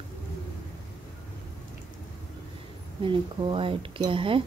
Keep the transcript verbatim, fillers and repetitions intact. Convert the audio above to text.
मैंने खोआ ऐड किया है।